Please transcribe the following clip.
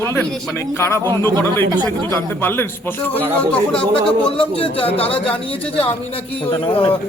বললেন, মানে কারা বন্ধ করালো এই বিষয়ে কিছু জানতে পারলেন স্পষ্ট? তখন আপনাকে বললাম যে তারা জানিয়েছে যে আমি নাকি ওই,